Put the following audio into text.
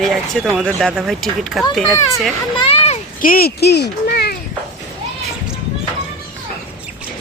যাচ্ছে তোমাদের দাদাভাই টিকিট কাটতে যাচ্ছে। কি কি?